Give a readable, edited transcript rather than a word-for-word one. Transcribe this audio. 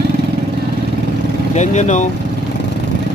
Yan yun, oh.